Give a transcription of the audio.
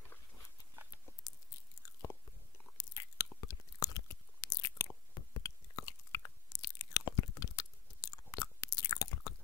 (no speech)